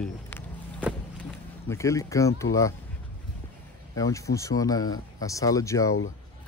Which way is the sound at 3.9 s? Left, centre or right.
Centre.